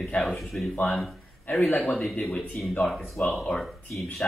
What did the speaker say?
Cat, which was really fun. I really like what they did with Team Dark as well, or Team Shadow.